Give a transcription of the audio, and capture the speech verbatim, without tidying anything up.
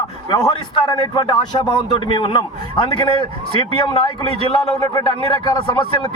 వ్యవహరిస్తారనేటువంటి ఆశాభావంతో మేము ఉన్నాం. అందుకనే సిపిఎం నాయకులు ఈ జిల్లాలో ఉన్నటువంటి అన్ని రకాల సమస్యలను.